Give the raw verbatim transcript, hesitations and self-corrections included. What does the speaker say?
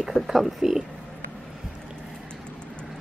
Her comfy.